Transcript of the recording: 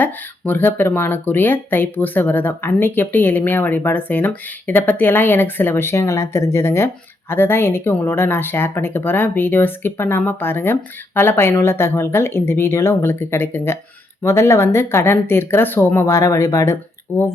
முருகப்பெருமானுக்குரிய தைப்பூச விரதம் அன்னைக்கு எப்படி எளிமையாக வழிபாடு செய்யணும், இதை பற்றியெல்லாம் எனக்கு சில விஷயங்கள்லாம் தெரிஞ்சதுங்க. அதை தான் இன்றைக்கி உங்களோட நான் ஷேர் பண்ணிக்க போகிறேன். வீடியோ ஸ்கிப் பண்ணாமல் பாருங்கள். பல பயனுள்ள தகவல்கள் இந்த வீடியோவில் உங்களுக்கு கிடைக்குங்க. முதல்ல கடன் தீர்க்கிற சோமவார வழிபாடு.